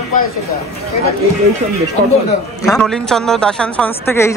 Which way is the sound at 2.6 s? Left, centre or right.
Centre.